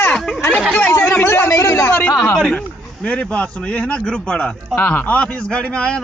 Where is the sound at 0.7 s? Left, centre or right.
Left.